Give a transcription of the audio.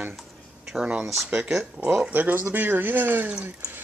Turn on the spigot. Well, there goes the beer, yay!